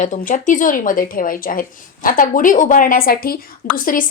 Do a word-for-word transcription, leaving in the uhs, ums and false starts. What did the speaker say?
तुमच्या तिजोरीमध्ये ठेवायच्या आहेत. आता गुढी उभारण्यासाठी दुसरी.